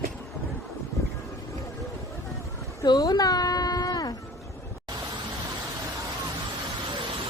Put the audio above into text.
도훈아.